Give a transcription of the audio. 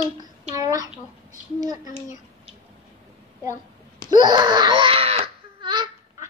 Marah loh, singa namanya. Yang.